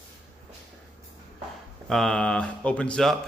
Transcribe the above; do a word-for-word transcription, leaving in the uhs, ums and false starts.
Uh, opens up.